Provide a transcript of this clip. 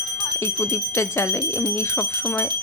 এই প্রদীপটা জ্বালাই। এমনি সব সময়।